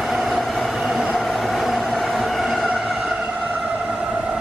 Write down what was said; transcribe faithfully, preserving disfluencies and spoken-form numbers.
(no speech)